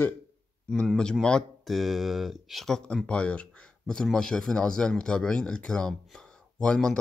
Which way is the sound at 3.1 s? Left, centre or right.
Centre.